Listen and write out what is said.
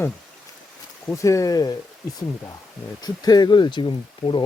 곳에 있습니다. 네, 주택을 지금 보러.